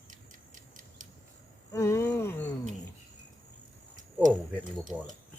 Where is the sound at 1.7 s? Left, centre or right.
Centre.